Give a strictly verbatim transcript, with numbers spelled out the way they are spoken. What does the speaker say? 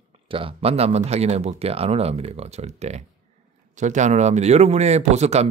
자, 맞나 한번 확인해 볼게요. 안 올라갑니다. 이거 절대. 절대 안 올라갑니다. 여러분의 보석.